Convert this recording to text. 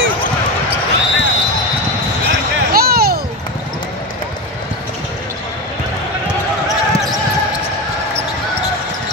Oh!